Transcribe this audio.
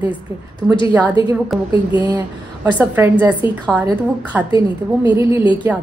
थे इसके। तो मुझे याद है कि वो कहीं गए हैं और सब फ्रेंड्स ऐसे ही खा रहे हैं, तो वो खाते नहीं थे, वो मेरे लिए लेके आते।